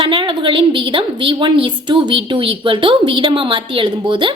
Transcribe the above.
கன அளவுகளின் விகிதம் V1 is to V2 equal to விகிதமாக மாற்றி எழுதும்போது.